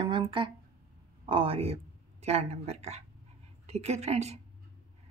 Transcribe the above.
mm का और ये 4 नंबर का। ठीक है फ्रेंड्स।